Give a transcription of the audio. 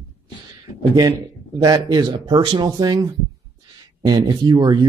Again, that is a personal thing, and if you are